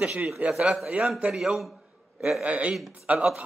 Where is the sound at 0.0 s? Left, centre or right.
Right.